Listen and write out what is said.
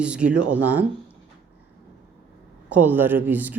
Büzgülü olan, kolları büzgülü.